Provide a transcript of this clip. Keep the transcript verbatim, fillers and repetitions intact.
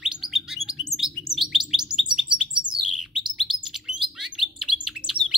(no speech)